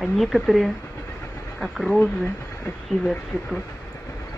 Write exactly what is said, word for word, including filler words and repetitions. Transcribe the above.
А некоторые, как розы, красивые цветут.